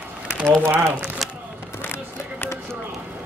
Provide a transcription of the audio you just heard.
Oh, wow.